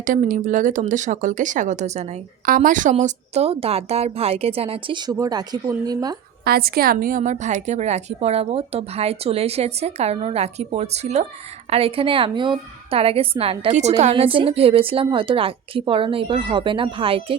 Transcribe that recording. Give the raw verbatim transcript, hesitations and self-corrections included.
একটা মিনি ব্লগে তোমাদের সকলকে স্বাগত জানাই। আমার সমস্ত দাদা আর ভাইকে জানাচ্ছি শুভ রাখি পূর্ণিমা। আজকে আমিও আমার ভাইকে রাখি পরাবো। তো ভাই চলে এসেছে, কারণ ও রাখি পরছিল। আর এখানে আমিও তার আগে স্নানটা করে কিছু কারণের জন্য ভেবেছিলাম হয়তো রাখি পরানো এবার হবে না ভাইকে।